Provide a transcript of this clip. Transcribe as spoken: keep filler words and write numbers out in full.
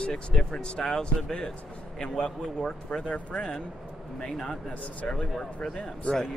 Six different styles of boots, and what will work for their friend may not necessarily work for them. So Right. you